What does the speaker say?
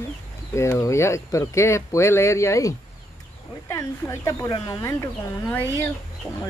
Pero ¿qué puede leer ya ahí? Ahorita por el momento, como no he ido, como